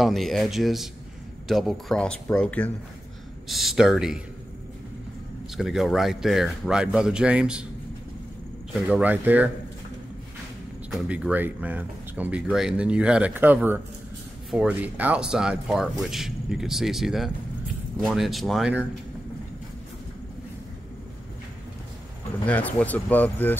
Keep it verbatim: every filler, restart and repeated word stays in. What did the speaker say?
On the edges, double cross broken, sturdy. It's gonna go right there. Right, Brother James? It's gonna go right there. It's gonna be great, man. It's gonna be great. And then you had a cover for the outside part, which you could see, see that? One inch liner. And that's what's above this.